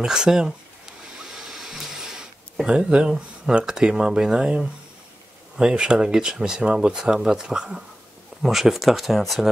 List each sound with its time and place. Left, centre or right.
0.0 s a sound: centre
2.6 s speech: right
8.4 s speech: centre